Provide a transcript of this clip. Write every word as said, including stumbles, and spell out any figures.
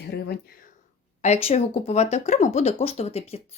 Гривень. А якщо його купувати окремо, буде коштувати п'ятсот.